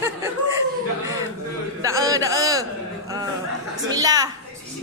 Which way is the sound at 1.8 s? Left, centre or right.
Centre.